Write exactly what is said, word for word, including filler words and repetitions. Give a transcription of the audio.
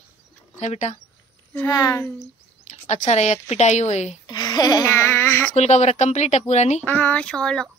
है बेटा? हाँ। अच्छा रहे, पिटाई हुए। स्कूल का वर्क कंप्लीट है पूरा नहीं? हाँ, चलो।